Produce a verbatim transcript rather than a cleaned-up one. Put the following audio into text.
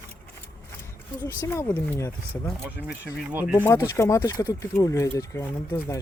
Ну, з усіма будемо міняти все, да? Може, ми ще відводимо. Ну, бо маточка, маточка тут підгулює, дядько Іван, однозначно.